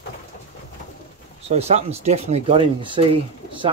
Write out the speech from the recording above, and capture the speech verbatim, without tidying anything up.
So something's definitely got him. You can see something.